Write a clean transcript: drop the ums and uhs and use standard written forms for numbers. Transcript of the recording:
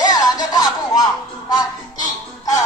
人就踏步哈，来，一、二。